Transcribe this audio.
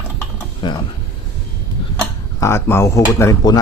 Ayan. At mahuhugot na rin po.